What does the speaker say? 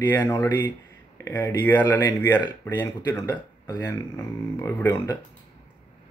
ഞാൻ ഓൾറെഡി DVRൽ അല്ലെങ്കിൽ NVRL ഇവിടെ ഞാൻ കുത്തിയിട്ടുണ്ട്. അത് ഞാൻ ഇവിടെ ഉണ്ട്.